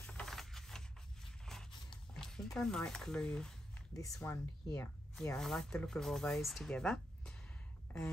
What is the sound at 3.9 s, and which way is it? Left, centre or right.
Speech, centre.